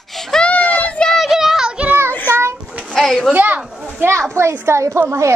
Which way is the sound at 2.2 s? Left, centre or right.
Right.